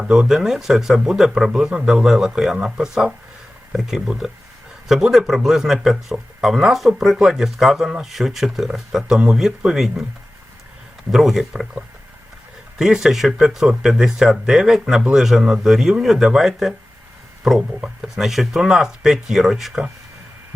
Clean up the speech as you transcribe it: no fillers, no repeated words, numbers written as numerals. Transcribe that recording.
До одиниці, це буде приблизно, далеко я написав, так і буде. Це буде приблизно 500. А в нас у прикладі сказано, що 400. Тому відповідь ні. Другий приклад. 1559 наближено до рівню, давайте пробувати. Значить, у нас п'ятірочка.